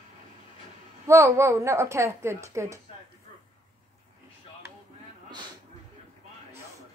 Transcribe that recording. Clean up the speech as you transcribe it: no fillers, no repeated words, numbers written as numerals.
Whoa, whoa, no, okay, good, good.